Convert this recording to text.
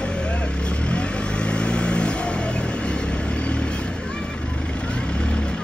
(no speech)